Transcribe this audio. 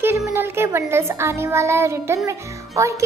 Criminal के bundles आने वाला है रिटर्न में। और।